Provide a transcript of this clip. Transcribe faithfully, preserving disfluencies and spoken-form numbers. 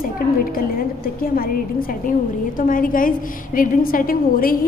Second wait कर लेना जब तक कि हमारी रीडिंग सेटिंग हो रही है। तो हमारी guys reading setting हो रही है।